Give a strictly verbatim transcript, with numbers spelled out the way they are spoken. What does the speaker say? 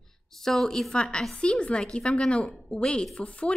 So if I, it seems like if I'm gonna wait for forty.